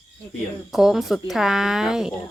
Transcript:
เปลี่ยน โค้งสุดท้าย ของ